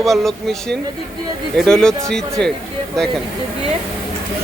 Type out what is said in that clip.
Overlock machine, এটা হলো 3 thread, দেখেন। দিয়ে।